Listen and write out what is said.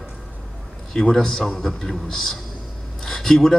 He would have sung the blues. He would have